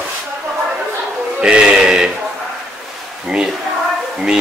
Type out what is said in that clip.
Mi.